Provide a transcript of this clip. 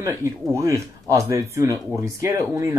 Իր ուղիղ ազդեցությունը ու ռիսկերը ունի։